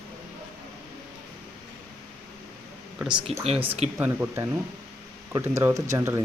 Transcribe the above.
ఇక్కడ స్కిప్ అని కొట్టాను. కొట్టిన తర్వాత జనరల్.